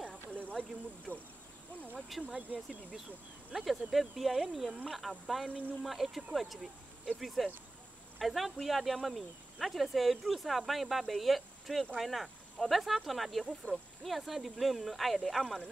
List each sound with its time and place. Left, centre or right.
0.3 s a sound: right
1.1 s speech: right
2.0 s speech: centre
2.3 s speech: centre
3.5 s speech: centre